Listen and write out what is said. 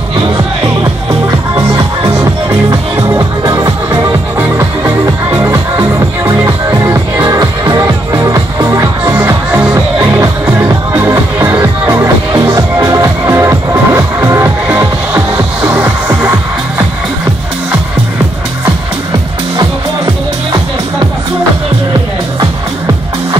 In 6. Secondo posto De Biase sta solo per vedere.